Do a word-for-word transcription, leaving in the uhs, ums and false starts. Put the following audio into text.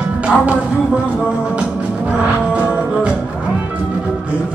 Àwọn júbà lọ́dọ̀ rẹ̀.